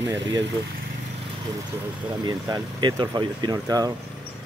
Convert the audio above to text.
De riesgo de nuestro director ambiental Héctor Fabio Espino Hurtado.